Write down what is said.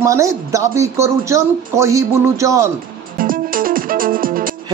ମାନେ ଦାବି କରୁଛନ୍, କହି ବୁଲୁଛନ୍।